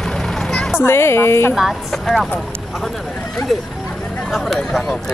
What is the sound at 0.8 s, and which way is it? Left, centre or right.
Speech, left.